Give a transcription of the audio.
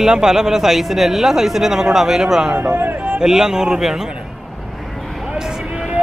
എല്ലാം പല പല സൈസിന്റെ, എല്ലാ സൈസിന്റെയും നമുക്കിവിടെ അവൈലബിൾ ആണ് കേട്ടോ. എല്ലാം 100 രൂപയാണ്.